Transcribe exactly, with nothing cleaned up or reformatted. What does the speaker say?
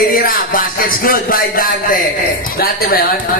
Tinira, basket's good by Dante. Dante ba yun?